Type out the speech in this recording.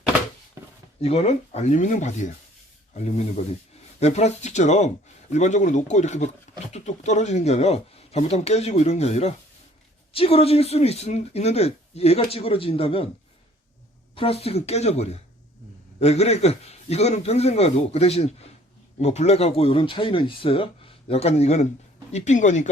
이거는 알루미늄 body예요. 알루미늄 body. 그냥 플라스틱처럼 일반적으로 놓고 이렇게 막 툭툭툭 떨어지는 게 아니라 잘못하면 깨지고 이런 게 아니라 찌그러질 수는 있는데 얘가 찌그러진다면 플라스틱은 깨져버려요. 예, 그러니까 이거는 평생 가도 그 대신 뭐 블랙하고 이런 차이는 있어요. 약간 이거는 입힌 거니까.